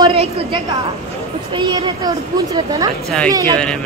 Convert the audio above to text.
और एक जगह उस पे ये रहता है और पूंछ रहता है ना। अच्छा, इसके बारे में।